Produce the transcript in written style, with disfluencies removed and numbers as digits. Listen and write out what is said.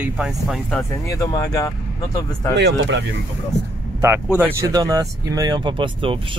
Państwa instalacja nie domaga, no to wystarczy. My ją poprawimy po prostu. Tak, udać się do nas i my ją po prostu